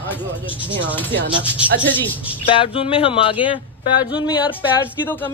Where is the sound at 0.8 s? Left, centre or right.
Centre.